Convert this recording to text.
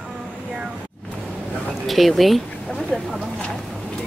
Yeah. Kaylee.